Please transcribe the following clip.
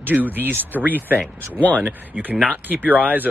Do these three things. One, you cannot keep your eyes